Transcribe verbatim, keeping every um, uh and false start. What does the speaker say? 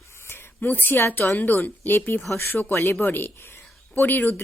মুছিয়া চন্দন লেপি ভস্ম কলেবরে পরি।